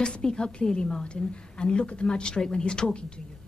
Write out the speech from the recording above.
Just speak up clearly, Martin, and look at the magistrate when he's talking to you.